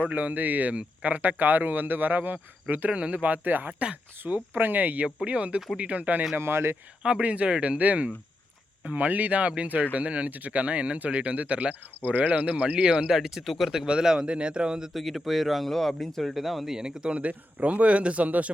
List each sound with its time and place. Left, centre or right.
0.1 s speech: right
2.9 s speech: right
6.3 s speech: right
7.2 s speech: right; by 13.8 s centre
13.8 s speech: centre
14.9 s speech: centre
16.7 s speech: centre